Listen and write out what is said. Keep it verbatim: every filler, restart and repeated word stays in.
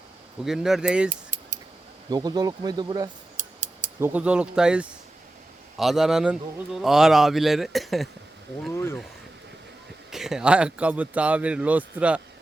Bugün neredeyiz? Dokuzoluk muydu bura? Dokuzoluk'tayız. Adana'nın ağır abileri. Oluğu yok. Ayakkabı tamir, lostra.